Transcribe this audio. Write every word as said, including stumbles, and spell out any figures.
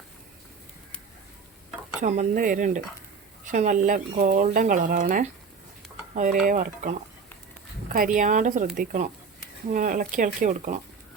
ചുമന്ന് വരുന്നുണ്ട്, പക്ഷെ നല്ല ഗോൾഡൻ കളറാവണേ. അവരെ വറുക്കണം, കരിയാണ്ട് ശ്രദ്ധിക്കണം. ഇങ്ങനെ ഇളക്കി ഇളക്കി കൊടുക്കണം.